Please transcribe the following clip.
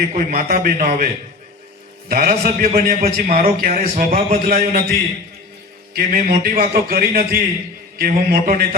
કોઈ માતા બહેનો આવે. ધારાસભ્ય બન્યા પછી મારો ક્યારે સ્વભાવ બદલાયો નથી કે મેં મોટી વાતો કરી નથી કે હું મોટો નેતા.